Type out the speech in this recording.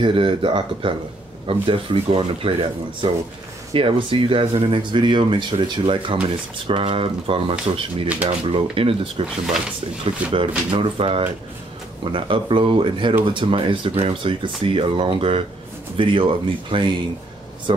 Hear the acapella. I'm definitely going to play that one. So yeah, we'll see you guys in the next video. Make sure that you like, comment, and subscribe, and follow my social media down below in the description box, and click the bell to be notified when I upload, and head over to my Instagram so you can see a longer video of me playing some.